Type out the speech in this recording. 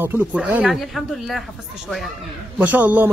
طول القرآن. يعني الحمد لله حفظت شوية. ما شاء الله.